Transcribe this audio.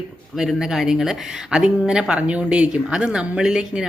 വരുന്ന കാര്യങ്ങൾ അതിങ്ങനെ പറഞ്ഞുകൊണ്ടേയിരിക്കും. അത് നമ്മളിലേക്ക് ഇങ്ങനെ.